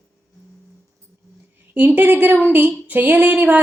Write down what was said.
ఇంటి దగ్గర ఉండి చేయలేని వారు.